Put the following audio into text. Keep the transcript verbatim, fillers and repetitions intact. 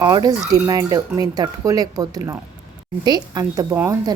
Orders demand మేము తట్టుకోలేకపోతున్నాం. అంటే అంత బాగుంది.